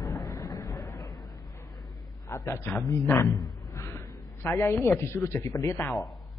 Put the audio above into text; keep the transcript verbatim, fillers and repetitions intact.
Ada jaminan. Saya ini ya disuruh jadi pendeta kok.